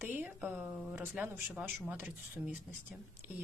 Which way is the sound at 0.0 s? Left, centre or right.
Right.